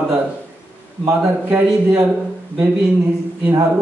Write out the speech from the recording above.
Mother carry their baby in her.